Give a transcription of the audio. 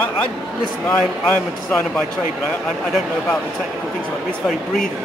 Listen, I'm a designer by trade, but I don't know about the technical things about it. It's very breathable.